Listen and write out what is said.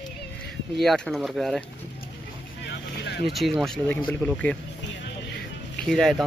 ये 8वें नंबर पे आ रहा है। ये चीज़ माशाल्लाह देखें बिल्कुल ओके, खीरा है।